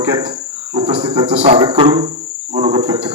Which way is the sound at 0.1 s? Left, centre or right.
Centre.